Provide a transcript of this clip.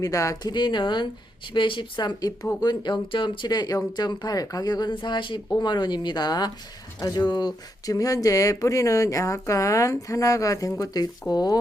길이는 10에 13, 잎폭은 0.7에 0.8, 가격은 45만원입니다. 아주 지금 현재 뿌리는 약간 탄화가 된 것도 있고.